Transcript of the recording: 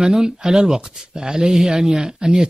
على الوقت، فعليه أن.